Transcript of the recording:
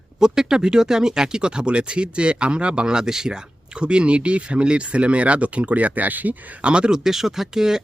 প্রত্যেকটা ভিডিওতে আমি একই কথা বলেছি যে আমরা বাংলাদেশিরা খুবই নিডি ফ্যামিলির ছেলেমেয়েরা দক্ষিণ কোরিয়াতে আসি। আমাদের উদ্দেশ্য থাকে